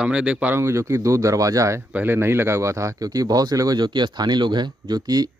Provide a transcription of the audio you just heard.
सामने देख पा रहा हूँ जो कि दो दरवाज़ा है, पहले नहीं लगा हुआ था, क्योंकि बहुत से लोग जो कि स्थानीय लोग हैं जो कि।